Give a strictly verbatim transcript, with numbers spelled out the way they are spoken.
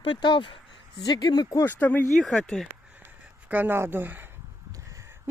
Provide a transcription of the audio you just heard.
Питав, з якими коштами їхати в Канаду.